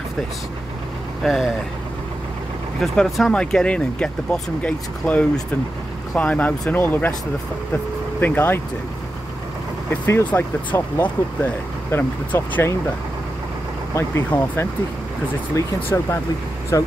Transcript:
This because by the time I get in and get the bottom gates closed and climb out and all the rest of the thing I do, it feels like the top lock up there, the top chamber, might be half empty because it's leaking so badly. So.